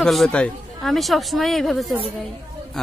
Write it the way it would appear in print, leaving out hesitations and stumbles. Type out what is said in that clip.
ফেলবে তাই? আমি সবসময় এইভাবে চলি ভাই।